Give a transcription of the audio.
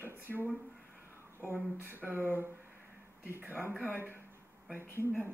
Station und die Krankheit bei Kindern.